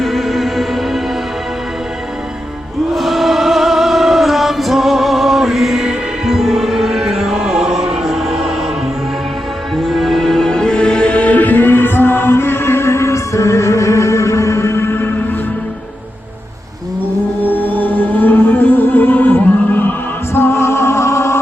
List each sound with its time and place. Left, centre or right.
0.0 s music: centre
2.9 s music: centre
9.7 s music: centre; by 15.4 s left
17.5 s music: left